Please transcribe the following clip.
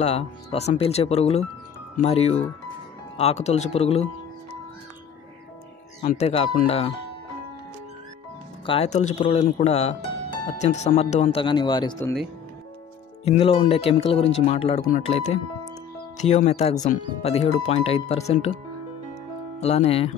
రసం పీల్చే పురుగులు మరియు ఆకుతొలుచు పురుగులు, అంతేకాకుండా కాయతొలుచు పురుగులను కూడా అత్యంత సమర్థవంతంగా నివారిస్తుంది. ఇందులో ఉండే కెమికల్ గురించి మాట్లాడుకున్నట్లయితే థియోమెథాక్సమ్ 17.5%, అలానే.